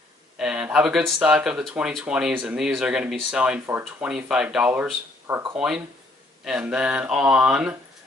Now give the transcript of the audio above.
And have a good stock of the 2020s, and these are going to be selling for $25 per coin. And then on